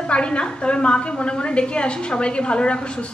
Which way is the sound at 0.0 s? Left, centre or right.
Left.